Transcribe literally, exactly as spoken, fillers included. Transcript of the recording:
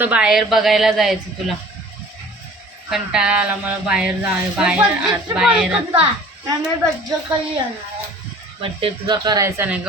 बाहेर बघायला जायचं तुला. कंटाळा आला मला बाहेर जाय, बाहेर आत, बाहेर आत. बर्थडे तुझा करायचा नाही.